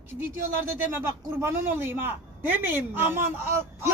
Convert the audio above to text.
Videolarda deme bak, kurbanın olayım ha. Demeyeyim mi? Aman al.